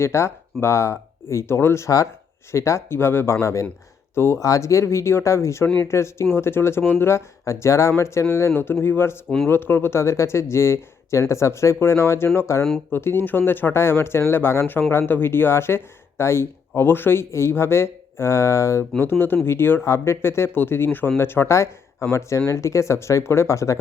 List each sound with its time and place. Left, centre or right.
0.0 s speech: left
3.4 s speech: left
4.4 s speech: left